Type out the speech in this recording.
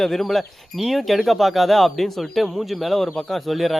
விரும்பல, நீயும் கெடுக்க பார்க்காத அப்படின்னு சொல்லிட்டு மூஞ்சி மேல ஒரு பக்கம் சொல்லிடுறாங்க.